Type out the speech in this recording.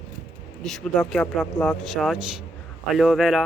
Dişbudak yapraklı akçaağaç, aloe vera.